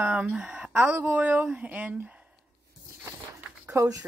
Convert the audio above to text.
Olive oil and kosher.